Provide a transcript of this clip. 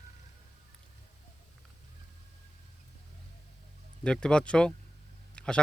দেখতে পাচ্ছ। আশা।